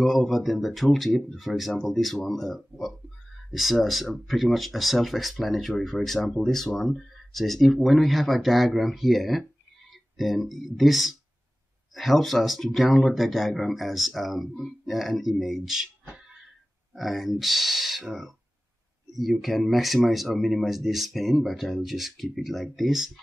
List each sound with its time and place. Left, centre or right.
0.0 s speech: centre
16.9 s speech: centre